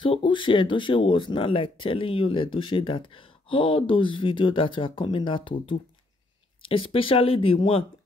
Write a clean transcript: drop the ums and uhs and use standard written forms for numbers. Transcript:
So Uche Edochie was now like telling Yul Edochie that all those videos that you are coming out to do, especially the one